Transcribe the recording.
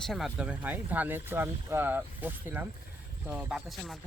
মাধ্যমে হয়। ধানের তো আমি করছিলাম, তো বাতাসের মাধ্যমে।